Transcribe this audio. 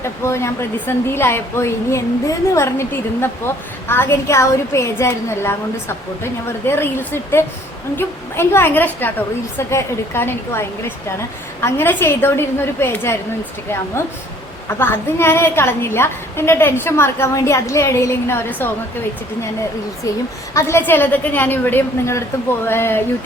അപ്പോൾ ഞാൻ പ്രതിസന്ധിയിലായപ്പോൾ ഇനി എന്തെന്ന് പറഞ്ഞിട്ട് ഇരുന്നപ്പോൾ ആകെ എനിക്ക് ആ ഒരു പേജായിരുന്നു എല്ലാം കൊണ്ട് സപ്പോർട്ട്. ഞാൻ വെറുതെ റീൽസ് ഇട്ട് എനിക്ക് ഭയങ്കര ഇഷ്ടമാണ് കേട്ടോ, റീൽസൊക്കെ എടുക്കാൻ എനിക്ക് ഭയങ്കര ഇഷ്ടമാണ്. അങ്ങനെ ചെയ്തുകൊണ്ടിരുന്ന ഒരു പേജായിരുന്നു ഇൻസ്റ്റഗ്രാം. അപ്പൊ അത് ഞാൻ കളഞ്ഞില്ല. എന്റെ ടെൻഷൻ മറക്കാൻ വേണ്ടി അതിലിടയിൽ ഇങ്ങനെ ഓരോ സോങ്ങൊക്കെ വെച്ചിട്ട് ഞാൻ റീൽസ് ചെയ്യും. അതിലെ ചിലതൊക്കെ ഞാൻ ഇവിടെയും നിങ്ങളുടെ അടുത്തും.